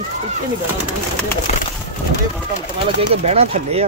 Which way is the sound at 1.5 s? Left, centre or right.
Left.